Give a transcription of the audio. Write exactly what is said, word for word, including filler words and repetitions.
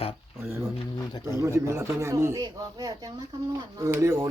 ครับ เข้าใจบ่ อืมเข้าใจ เออมันสิเป็นลักษณะนี้ เลขออกแล้วจังมาคำนวณเนาะ เออเรียกออก